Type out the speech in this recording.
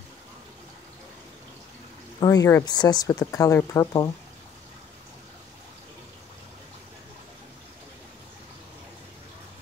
Or you're obsessed with the color purple.